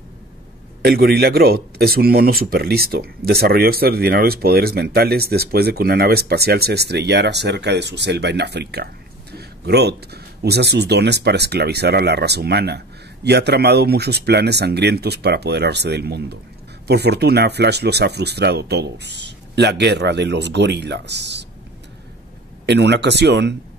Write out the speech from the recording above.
El gorila Grodd es un mono superlisto. Desarrolló extraordinarios poderes mentales después de que una nave espacial se estrellara cerca de su selva en África. Grodd usa sus dones para esclavizar a la raza humana y ha tramado muchos planes sangrientos para apoderarse del mundo. Por fortuna, Flash los ha frustrado todos. La guerra de los gorilas. En una ocasión,